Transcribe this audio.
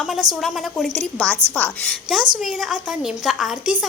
मला सोडा, मला कोणीतरी वाचवा. त्याच वेळेला आता नेमका आरतीचा.